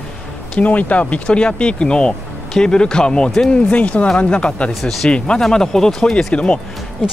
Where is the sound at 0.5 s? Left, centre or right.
Left.